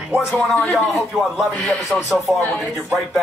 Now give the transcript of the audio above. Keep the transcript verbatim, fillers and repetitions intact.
What's going on, y'all? Hope you are loving the episode so far. We're gonna get right back.